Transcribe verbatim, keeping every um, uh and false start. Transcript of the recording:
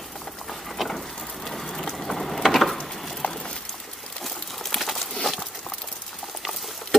(no speech)